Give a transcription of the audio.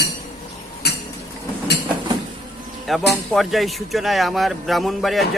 এবং পর্যায় সূচনায় আমার ব্রাহ্মণবাড়িয়া।